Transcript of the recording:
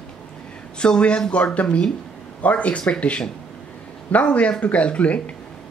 So we have got the mean or expectation. Now we have to calculate.